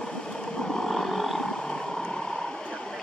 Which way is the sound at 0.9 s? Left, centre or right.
Centre.